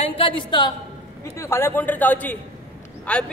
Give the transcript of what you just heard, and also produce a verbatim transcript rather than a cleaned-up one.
तांकां दिसता की ती फाल्यां कोण तरी जावची. I P.